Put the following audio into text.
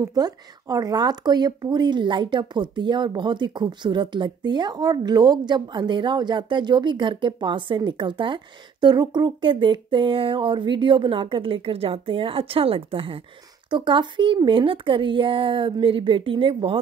ऊपर, और रात को ये पूरी लाइट अप होती है और बहुत ही खूबसूरत लगती है। और लोग जब अंधेरा हो जाता है, जो भी घर के पास से निकलता है तो रुक रुक के देखते हैं और वीडियो बनाकर लेकर जाते हैं, अच्छा लगता है। तो काफ़ी मेहनत करी है मेरी बेटी ने, बहुत।